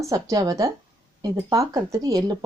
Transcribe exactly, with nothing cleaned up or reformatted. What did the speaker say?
சப்ஜா விதை. இது பார்க்குறதுக்கு எள்ளு.